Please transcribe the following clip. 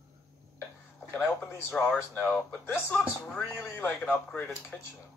Can I open these drawers? No. But this looks really like an upgraded kitchen.